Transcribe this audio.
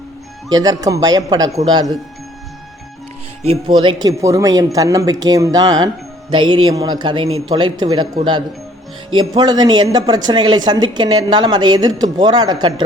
எதற்கும் பயப்படக்கூடாது. இப்போதைக்கு பொறுமையும் தன்னம்பிக்கையும் தான் தைரியம் உனக்கு. அதை நீ தொலைத்து விடக்கூடாது. எப்பொழுது நீ எந்த பிரச்சனைகளை சந்திக்க நேர்ந்தாலும் அதை எதிர்த்து போராட கற்று.